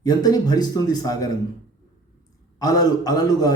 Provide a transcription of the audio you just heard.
ఎంతని భరిస్తుంది సాగరం? అలలు అలలుగా.